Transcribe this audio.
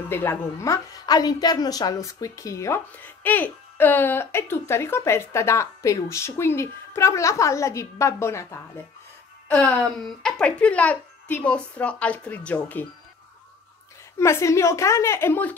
Della gomma, all'interno c'ha lo squicchio e è tutta ricoperta da peluche, quindi proprio la palla di Babbo Natale. E poi più là ti mostro altri giochi. Ma se il mio cane è molto